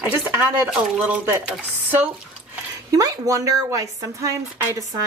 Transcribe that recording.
I just added a little bit of soap. You might wonder why sometimes I decide